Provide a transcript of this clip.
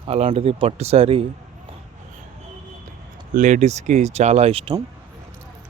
అలాంటిది పట్టు శారీ లేడీస్కి చాలా ఇష్టం.